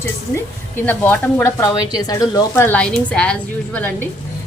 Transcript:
చేసింది. కింద బాటమ్ కూడా ప్రొవైడ్ చేశాడు. లోపల linings as usual అండి.